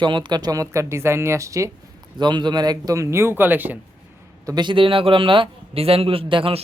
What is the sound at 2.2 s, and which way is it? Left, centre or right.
Speech, right.